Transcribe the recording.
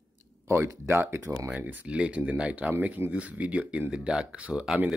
Oh, it's dark. Oh man, it's late in the night. I'm making this video in the dark. So I'm in the